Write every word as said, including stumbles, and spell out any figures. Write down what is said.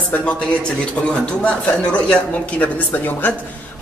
بالنسبة للمعطيات اللي تقولوها أنتم، فان الرؤية ممكنة بالنسبة ليوم غد.